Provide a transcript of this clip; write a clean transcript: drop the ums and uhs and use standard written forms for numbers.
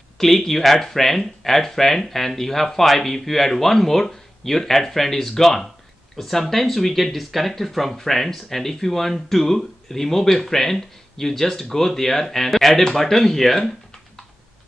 Click, you add friend, add friend, and you have 5. If you add one more, your add friend is gone. Sometimes we get disconnected from friends, and if you want to remove a friend, you just go there and add a button here.